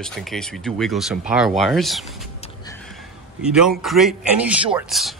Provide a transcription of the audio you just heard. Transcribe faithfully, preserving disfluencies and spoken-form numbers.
Just in case we do wiggle some power wires, we don't create any shorts.